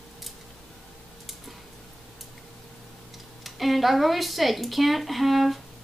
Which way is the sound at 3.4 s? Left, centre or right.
Centre.